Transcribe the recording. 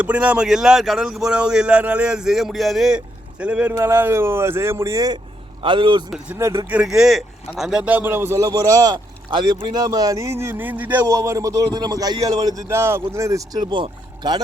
எப்படின்னா நமக்கு எல்லா கடலுக்கு போகிறவங்க எல்லாருனாலையும் அது செய்ய முடியாது. சில பேர்னால அது செய்ய முடியும். அதில் ஒரு சின்ன ட்ரிக் இருக்குது. அந்த தான் இப்போ நம்ம சொல்ல போகிறோம். அது எப்படின்னா நம்ம நீஞ்சிட்டே போவோம். ரொம்ப தூரத்துக்கு நம்ம கையால் வலிச்சு தான் கொஞ்ச நேரம் ரெஸ்ட் எடுப்போம். கடல்.